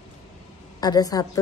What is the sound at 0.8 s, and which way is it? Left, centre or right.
Speech, centre.